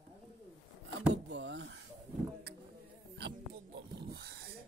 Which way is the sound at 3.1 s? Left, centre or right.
Right.